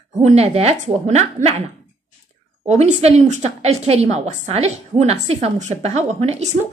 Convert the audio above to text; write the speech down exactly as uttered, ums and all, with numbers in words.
هنا ذات وهنا معنى. وبالنسبة للمشتق الكريمة والصالح، هنا صفة مشبهة وهنا اسم.